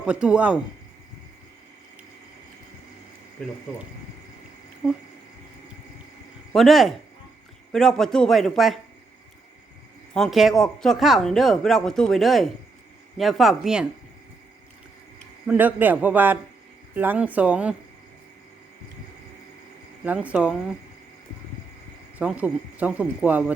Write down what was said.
ประตูเอา ไปหลบตัว บ่เด้อ ไปล็อกประตูไว้ลูกไป ห้องแขกออกชั่วคราวนั่นเด้อ ไปล็อกประตูไว้เด้อ อย่าฟ้าวเมี้ยน มันเดิกแล้ว เพราะว่าหลัง 2 ทุ่ม 2 ทุ่มกว่าบ่